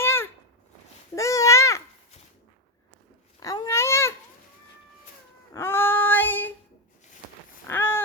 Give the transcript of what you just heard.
อะ ดื้ออะ เอาไงอะ โอ้ย